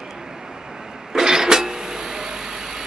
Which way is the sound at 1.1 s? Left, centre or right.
Right.